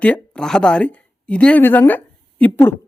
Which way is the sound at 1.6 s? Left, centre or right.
Left.